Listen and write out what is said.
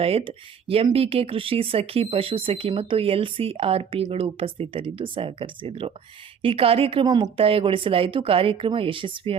MBK, ಕೃಷಿ ಸಖಿ, ಪಶು ಸಖಿ ಮತ್ತು ಎಲ್ಸಿಆರ್ಪಿಗಳು ಉಪಸ್ಥಿತರಿದ್ದು ಸಹಕರಿಸಿದರು. ಈ ಕಾರ್ಯಕ್ರಮ ಮುಕ್ತಾಯಗೊಳಿಸಲಾಯಿತು. ಕಾರ್ಯಕ್ರಮ ಯಶಸ್ವಿ.